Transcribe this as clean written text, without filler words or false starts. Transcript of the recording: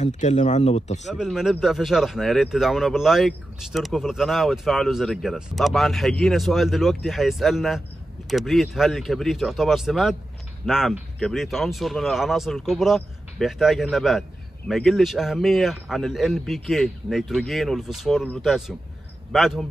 نتكلم عنه بالتفصيل. قبل ما نبدأ في شرحنا يا ريت تدعمونا بال like وتشتركوا في القناة وتفعلوا زر الجرس. طبعا حيجينا سؤال دلوقتي حيسألنا الكبريت، هل الكبريت يعتبر سماد؟ نعم، الكبريت عنصر من العناصر الكبرى بيحتاجها النبات، ما يقلش أهمية عن ال NPK، النيتروجين والفوسفور والبوتاسيوم. بعدهم.